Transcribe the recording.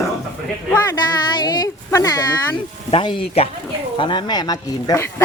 ว่าได้ป้อหนาน ได้กะ ขนาดแม่มากิ๋นเต๊อะ